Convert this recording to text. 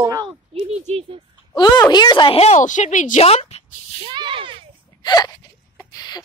You need Jesus. Ooh, here's a hill. Should we jump? Yes.